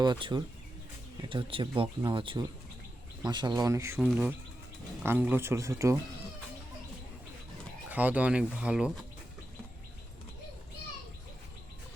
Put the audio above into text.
বাছুর, এটা হচ্ছে বকনা বাছুর। মাশাআল্লাহ অনেক সুন্দর, কানগুলো ছোট ছোট, খাওয়া দাওয়া অনেক ভালো।